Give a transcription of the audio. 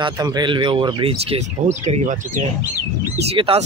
साथ हम railway overbridge के बहुत करीब आ चुके हैं। इसी के साथ।